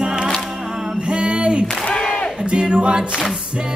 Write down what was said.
Hey, I did what you said.